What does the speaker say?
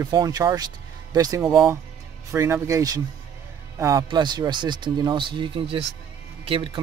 Your phone charged. Best thing of all, free navigation, plus your assistant, you know, so you can just give it.